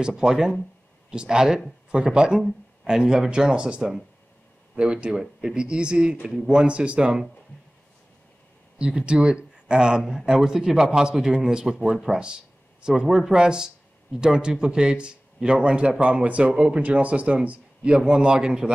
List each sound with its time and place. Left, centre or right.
0.0 s speech: centre
8.7 s speech: centre
16.5 s speech: centre
16.8 s speech: right